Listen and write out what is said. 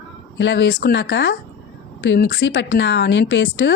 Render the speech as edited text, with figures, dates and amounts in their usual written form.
ఇలా వేసుకున్నాక మిక్సీ పట్టిన ఆనియన్ పేస్ట్.